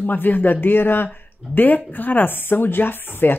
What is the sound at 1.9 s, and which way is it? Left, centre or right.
Speech, left.